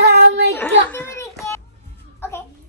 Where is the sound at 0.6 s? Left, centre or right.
Centre.